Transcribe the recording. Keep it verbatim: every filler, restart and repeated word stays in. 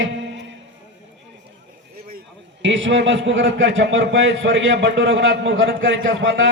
ईश्वर मस्कू करतकर शंभर रुपये. स्वर्गीय बंडू रघुनाथ करतकर यांच्या स्मरणार्थ.